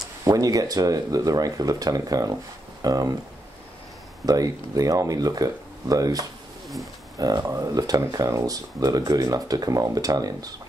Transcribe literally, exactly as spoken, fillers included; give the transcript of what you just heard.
When you get to the, the rank of lieutenant colonel, um, they, the army look at those uh, lieutenant colonels that are good enough to command battalions.